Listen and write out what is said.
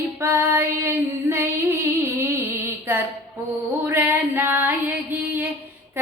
என்னை கற்பூர நாயகியே.